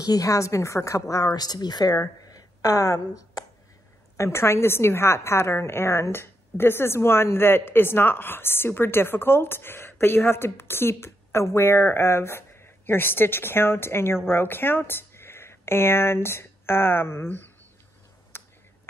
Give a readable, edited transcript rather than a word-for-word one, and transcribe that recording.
He has been for a couple hours, to be fair. I'm trying this new hat pattern, and this is one that is not super difficult, but you have to keep aware of your stitch count and your row count. And